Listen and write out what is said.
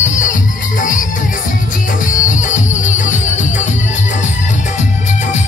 मैं तोर सजनी।